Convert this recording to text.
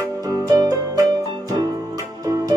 (no speech)